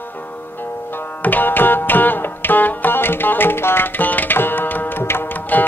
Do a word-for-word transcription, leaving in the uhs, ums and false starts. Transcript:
(no speech)